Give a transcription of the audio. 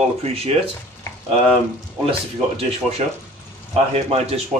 Appreciate, unless if you've got a dishwasher. I hate my dishwasher.